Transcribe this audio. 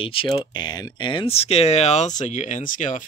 H-O-N, N scale. So your N scale.